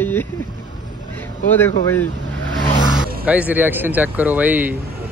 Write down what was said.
वो देखो भाई। Guys reaction check करो भाई।